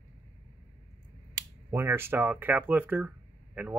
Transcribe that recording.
Wenger style cap lifter, and